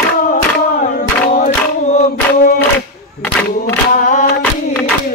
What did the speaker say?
গোহালি।